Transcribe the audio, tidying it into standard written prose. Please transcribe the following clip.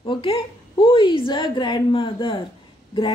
Okay, who is a grandmother?